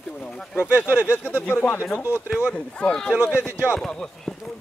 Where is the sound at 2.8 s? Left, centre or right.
Centre.